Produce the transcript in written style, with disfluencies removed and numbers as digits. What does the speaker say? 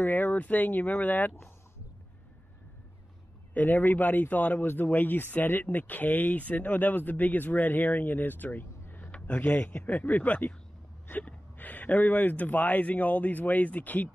Error thing, you remember that? And everybody thought it was the way you said it in the case, and oh, that was the biggest red herring in history. Okay, everybody was devising all these ways to keep